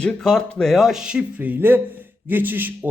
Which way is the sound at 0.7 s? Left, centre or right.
Centre.